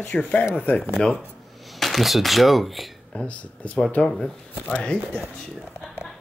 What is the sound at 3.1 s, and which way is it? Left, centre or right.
Speech, left.